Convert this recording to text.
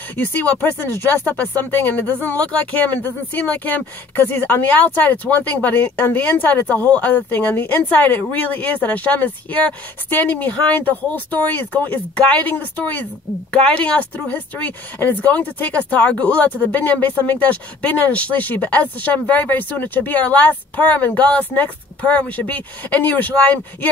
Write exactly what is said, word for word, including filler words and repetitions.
You see what person is dressed up as something and it doesn't look like him and it doesn't seem like him, because he's on the outside, it's one thing, but on the inside, it's a whole other thing. On the inside, it really is that Hashem is here, standing behind the whole story, is going, is guiding the story, is guiding us through history, and it's going to take us to our Geula, to the Binyan Beis HaMikdash, Binyan Shlishi. But as Hashem, very, very soon, it should be our last Purim in Galus. Next Purim, we should be in Yerushalayim.